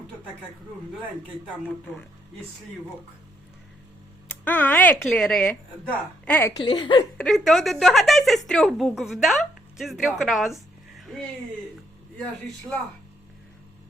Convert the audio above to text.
То таке кругленьке, там ото і слівок. А, еклери. Да. Еклери. То догадайся з трьох букв, да? Чи з трьох Да. раз? І я ж йшла.